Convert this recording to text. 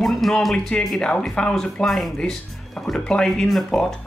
Wouldn't normally take it out. If I was applying this, I could apply it in the pot.